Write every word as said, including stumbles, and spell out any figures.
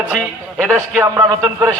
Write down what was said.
এদেশকে আমরা নতুন করে।